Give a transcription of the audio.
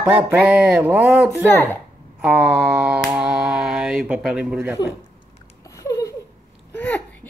Papel ou tesoura. Ai, o papel embrulha.